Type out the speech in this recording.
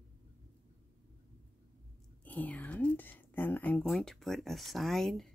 And then I'm going to put a side